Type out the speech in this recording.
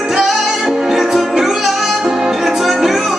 Day, it's a new life, it's a new.